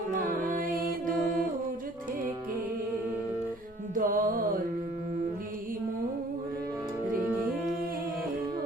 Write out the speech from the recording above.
তোমায় দূর থেকে দলগুলি মোর রেঙে।